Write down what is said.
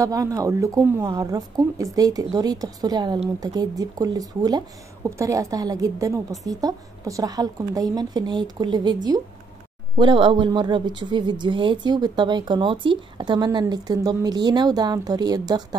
طبعا هقول لكم وهعرفكم إزاي تقدري تحصلي على المنتجات دي بكل سهولة وبطريقة سهلة جدا وبسيطة، بشرحها لكم دايما في نهاية كل فيديو. ولو أول مرة بتشوفي فيديوهاتي وبتتابعي قناتي، أتمنى انك تنضمي لينا، وده عن طريق الضغط.